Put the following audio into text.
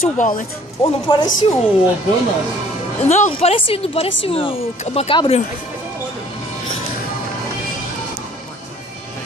O wallet. Pô, não parece o Obama? Não, não parece o Macabro.